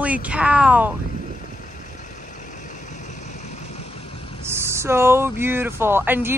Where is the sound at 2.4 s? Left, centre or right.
Left.